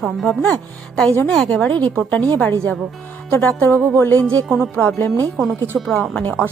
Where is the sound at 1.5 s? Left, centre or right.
Centre.